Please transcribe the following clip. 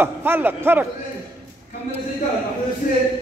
هلا خرج. كمل زيدان.